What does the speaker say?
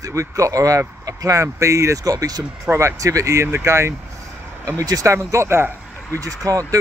We've got to have a plan B. There's got to be some proactivity in the game, and we just haven't got that. We just can't do